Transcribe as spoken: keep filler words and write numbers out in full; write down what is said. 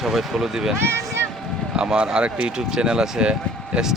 সবাই ফলো দিবেন। আমার আরেকটা ইউটিউব চ্যানেল আছে এস।